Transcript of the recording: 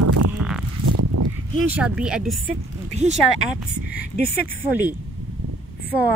Okay. He shall act deceitfully for.